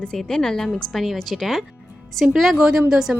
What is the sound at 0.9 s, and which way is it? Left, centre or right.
Speech, centre.